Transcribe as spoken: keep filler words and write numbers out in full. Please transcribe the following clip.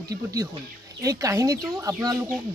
কোটিপতি হ'ল, এই কাহিনীটো আপোনালোকক।